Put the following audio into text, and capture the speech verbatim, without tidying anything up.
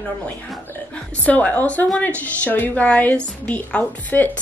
Normally have it. So I also wanted to show you guys the outfit.